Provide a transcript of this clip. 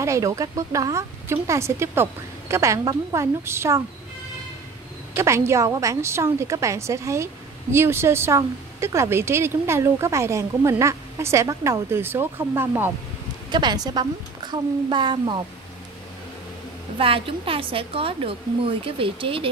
Đầy đủ các bước đó, chúng ta sẽ tiếp tục. Các bạn bấm qua nút Song. Các bạn dò qua bảng song thì các bạn sẽ thấy User Song, tức là vị trí để chúng ta lưu cái bài đàn của mình á, nó sẽ bắt đầu từ số 031. Các bạn sẽ bấm 031 và chúng ta sẽ có được 10 cái vị trí để.